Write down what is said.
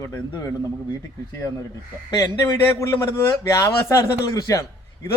എന്ത് വേണം നമുക്ക് വീട്ടിൽ കൃഷി ചെയ്യാവുന്ന ഒരു ടിപ്സാണ്. ഇപ്പൊ എന്റെ വീഡിയോ കൂടുതലും വരുന്നത് വ്യാവസായിക കൃഷിയാണ്. ഇത്.